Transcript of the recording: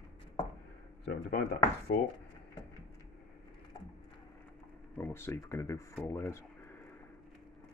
So divide that into 4. Well, we'll see if we're going to do 4 layers.